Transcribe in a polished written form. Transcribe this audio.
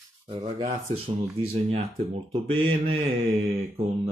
Le ragazze sono disegnate molto bene, con